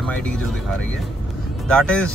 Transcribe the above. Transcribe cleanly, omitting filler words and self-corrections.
MID जो दिखा रही है, that is.